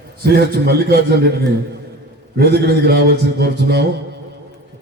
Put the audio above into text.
CH Mallikarjuna రెడ్డిని వేదిక మీదకి రావాల్సింది కోరుతున్నాము.